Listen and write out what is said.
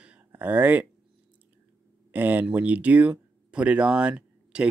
Alright, and when you do, put it on, take